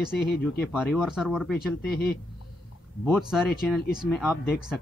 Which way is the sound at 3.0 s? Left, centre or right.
Centre.